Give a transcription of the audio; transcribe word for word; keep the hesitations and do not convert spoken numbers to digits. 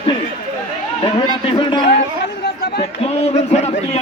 Defender, defender, the close and set up clear.